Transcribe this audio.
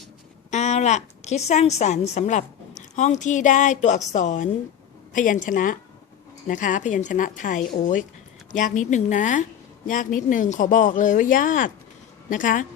เอาละคิดสร้างสรรค์สำหรับห้องที่ได้ตัวอักษรพยัญชนะ นะคะ พยัญชนะไทยโอ้ยยากนิดนึงนะ ยากนิดนึงขอบอกเลยว่ายาก นะคะ